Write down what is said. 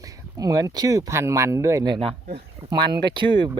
เหมือนชื่อพันธุ์มันด้วยเลยนะ มันก็ชื่อ